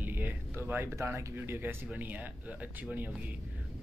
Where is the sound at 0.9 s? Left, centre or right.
Right.